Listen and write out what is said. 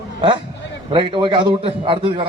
Right, okay, அது விட்டு அடுத்தது.